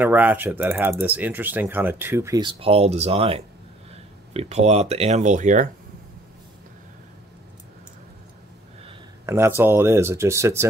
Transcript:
A ratchet that had this interesting kind of two-piece pawl design. We pull out the anvil here, and that's all it is. It just sits